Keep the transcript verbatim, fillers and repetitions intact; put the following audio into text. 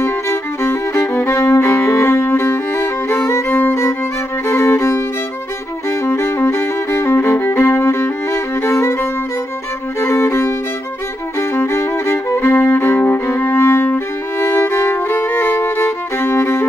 (no speech)